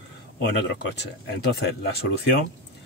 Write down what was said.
o en otros coches. Entonces, la solución